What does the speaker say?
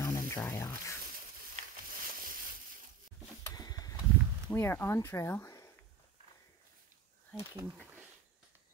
And dry off. We are on trail, hiking.